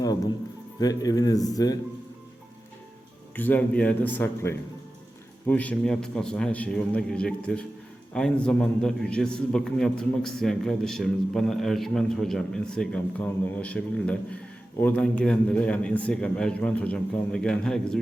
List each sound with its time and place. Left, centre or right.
0.8 s speech: centre
3.3 s a man's voice: centre